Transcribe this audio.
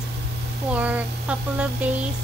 for a couple of days.